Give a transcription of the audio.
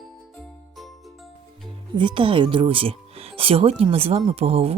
Вітаю, друзі! Сьогодні ми з вами поговоримо.